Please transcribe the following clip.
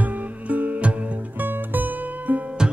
(no speech)